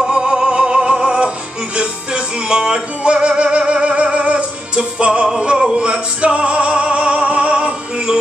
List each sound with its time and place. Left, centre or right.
0.0 s music: centre
7.5 s music: centre